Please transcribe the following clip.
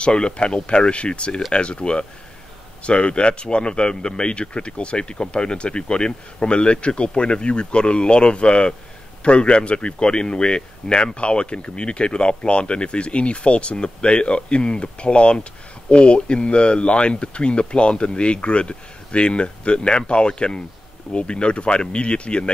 Solar panel parachutes, as it were. So that's one of the major critical safety components that we've got in. From an electrical point of view, we've got a lot of programs that we've got in where NamPower can communicate with our plant, and if there's any faults in the plant or in the line between the plant and their grid, then the NamPower will be notified immediately, and